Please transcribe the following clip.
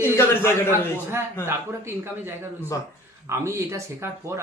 ইনকামের জায়গাটা রয়েছে। হ্যাঁ, তারপর একটা ইনকামের জায়গা রয়েছে। আমি এটা শেখার পর।